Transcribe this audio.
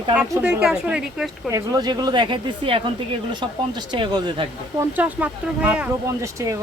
আপুদেরকে আসলে রিকোয়েস্ট করছি। এগুলো যেগুলো দেখাইতেছি এখন থেকে এগুলো সব 50 টাকা গজে থাকবে। 50 মাত্র ভাইয়া? মাত্র 50 টাকা।